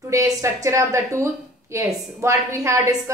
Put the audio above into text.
Today structure of the tooth. Yes, what we have discussed.